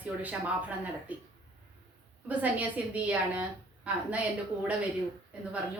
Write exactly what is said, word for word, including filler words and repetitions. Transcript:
ക്ഷമാപണം നടത്തി. അപ്പൊ സന്യാസി എന്ത് ചെയ്യാണ്? ആ, എന്നാ എന്റെ കൂടെ വരൂ എന്ന് പറഞ്ഞു.